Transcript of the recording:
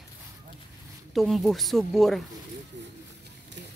Tumbuh subur.